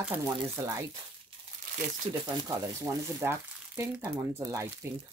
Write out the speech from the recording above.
And one is light. There's two different colors. One is a dark pink and one is a light pink.